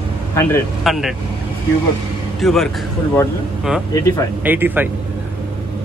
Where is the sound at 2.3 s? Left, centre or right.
Centre.